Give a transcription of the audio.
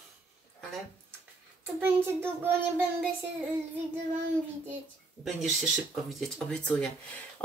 Ale To będzie długo, nie będę się z widzową widzieć. Będziesz się szybko widzieć, obiecuję.